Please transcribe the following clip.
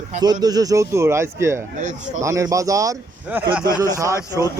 1470 আজকে ধানের বাজার 1460 70।